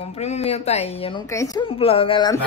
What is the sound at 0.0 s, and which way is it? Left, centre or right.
A woman's voice, centre.